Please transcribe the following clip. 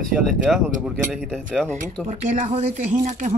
Especial este ajo, que por qué elegiste este ajo justo? Porque el ajo de Tejina, que es